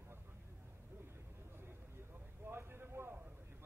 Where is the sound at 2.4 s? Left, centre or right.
Right.